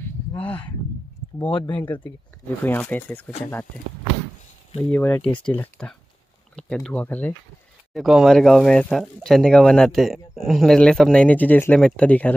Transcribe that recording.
बहुत भयंकर थी। देखो यहाँ पे ऐसे इसको चलाते हैं भाई, ये बड़ा टेस्टी लगता। क्या धुआं कर रहे। देखो हमारे गांव में ऐसा चने का बनाते। मेरे लिए सब नई नई चीज़ें, इसलिए मैं इतना दिखा रहा।